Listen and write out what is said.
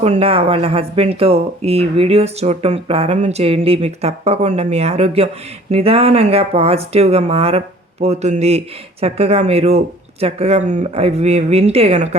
తప్పకుండా వాళ్ళ హస్బెండ్తో ఈ వీడియోస్ చూడటం ప్రారంభం చేయండి. మీకు తప్పకుండా మీ ఆరోగ్యం నిదానంగా పాజిటివ్గా మారపోతుంది. చక్కగా మీరు చక్కగా వింటే గనక.